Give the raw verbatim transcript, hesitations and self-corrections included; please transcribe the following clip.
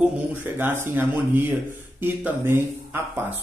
Comum chegasse em harmonia e também a paz.